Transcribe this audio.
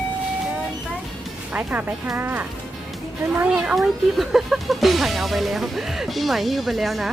เดินไป ไปค่ะไปค่ะ พี่ใหม่ยังเอาไอติม พี่ใหม่เอาไปแล้ว พี่ใหม่หิ้วไปแล้วนะ